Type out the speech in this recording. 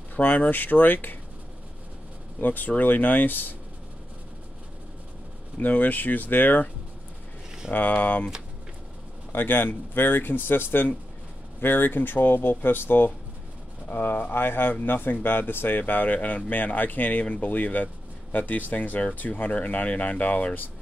Primer strike looks really nice. No issues there. Again, very consistent, very controllable pistol. I have nothing bad to say about it, and man, I can't even believe that these things are $299.